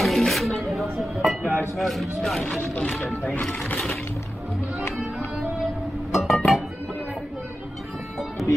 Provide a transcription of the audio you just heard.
No, it's not just.